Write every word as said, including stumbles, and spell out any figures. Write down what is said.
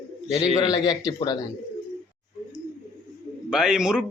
Breeding করে লাগে active করে দেন। ভাই মুরব্বী।